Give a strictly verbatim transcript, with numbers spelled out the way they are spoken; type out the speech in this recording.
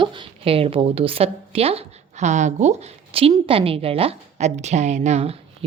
ಹೇಳ್ಬೋದು. ಸತ್ಯ ಹಾಗೂ ಚಿಂತನೆಗಳ ಅಧ್ಯಯನ.